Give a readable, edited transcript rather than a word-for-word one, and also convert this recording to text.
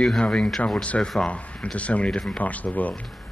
You having travelled so far into so many different parts of the world,